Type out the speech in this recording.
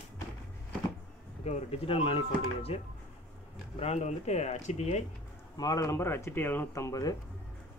Okay, ஒரு digital manifold gauge. Brand வந்துட்டு HDI, model number HD 750.